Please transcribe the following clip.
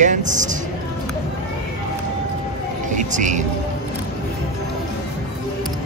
Against 18.